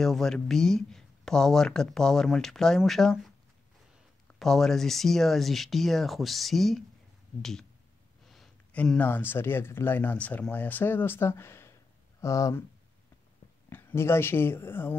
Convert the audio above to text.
Over b، power کد power multiply موشه، power از C ازیش D، خو C D. این answer، یک line answer مایه. صحیح دوستا. دیگه شی.